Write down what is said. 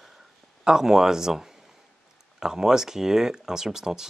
Armoise. Armoise qui est un substantif.